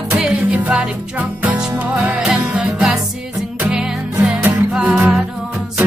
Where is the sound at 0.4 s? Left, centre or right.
Centre.